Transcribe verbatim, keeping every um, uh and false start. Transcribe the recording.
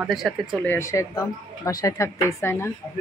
আমাদের সাথে চলে আসে, একদম বাসায় থাকতেই চায় না।